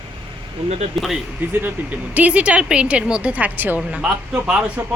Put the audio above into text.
ওড়নাটা ডিজিটাল প্রিন্টের মধ্যে। ডিজিটাল প্রিন্টের মধ্যে থাকছে ওড়না। মাত্র 1200।